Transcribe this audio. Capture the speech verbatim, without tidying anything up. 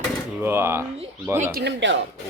ว้าบ่ล่ะ ให้กินน้ำดอก